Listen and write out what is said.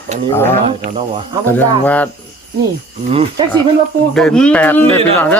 อันนี้ว่ากันเนาะวะ เอา แสดงว่า นี่จักสีเป็นว่าปู เด่น 8 เด้อพี่น้องเด้